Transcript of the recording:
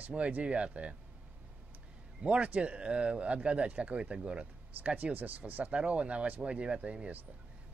Восьмое, девятое. Можете отгадать, какой это город? Скатился со второго на восьмое, девятое место.